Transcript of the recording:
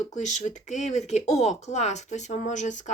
Такий швидкий, ви такий: "О, клас", хтось вам може сказати.